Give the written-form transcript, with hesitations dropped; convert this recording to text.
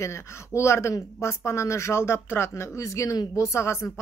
Олардың баспананы жалдап тұратыны, өзгенің босағасын.